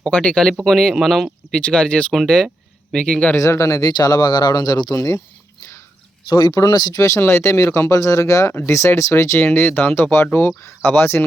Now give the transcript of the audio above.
ఒకటి కలుపుకొని మనం పిచికారీ చేసుకుంటే మీకు ఇంకా రిజల్ట్ అనేది చాలా బాగా రావడం జరుగుతుంది. సో ఇప్పుడున్న సిచ్యువేషన్లో అయితే మీరు కంపల్సరీగా డిసైడ్ స్ప్రే చేయండి. దాంతోపాటు అబాసిన్.